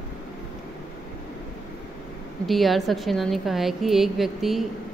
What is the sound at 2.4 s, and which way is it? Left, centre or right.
A woman's voice, centre.